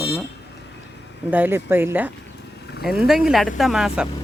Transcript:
എന്തായാലും ഇപ്പം ഇല്ല. എന്തെങ്കിലും അടുത്ത മാസം.